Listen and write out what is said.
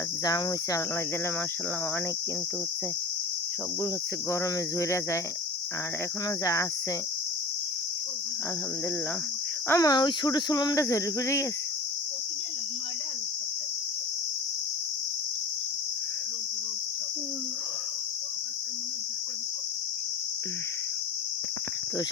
জাম হয়েছে আল্লাহ দিলে মাশাআল্লাহ অনেক, কিন্তু হচ্ছে সবগুলো হচ্ছে গরমে ঝরে যায়। আর এখনো যা আছে আলহামদুলিল্লাহ। আমা ওই ছোট সুলমটা ঝরে পড়ে গেছে। তো।